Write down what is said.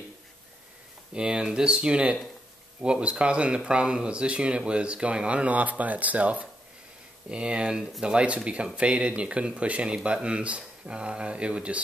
And this unit, what was causing the problem was this unit was going on and off by itself, and the lights would become faded and you couldn't push any buttons. It would just